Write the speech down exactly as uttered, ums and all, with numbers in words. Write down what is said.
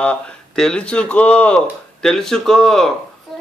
తెలుసుకో తెలుసుకో.